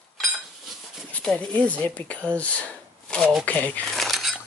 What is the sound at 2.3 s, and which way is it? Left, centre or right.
Shuffling cards, left.